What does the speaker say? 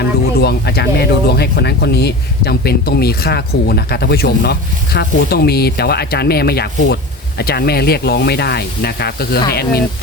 ดูดวงอาจารย์แม่ดูดวงให้คนนั้นคนนี้จำเป็นต้องมีค่าครูนะครับท่านผู้ชมเนาะค่าครูต้องมีแต่ว่าอาจารย์แม่ไม่อยากพูด อาจารย์แม่เรียกร้องไม่ได้นะครับ ก็คือให้แอดมิน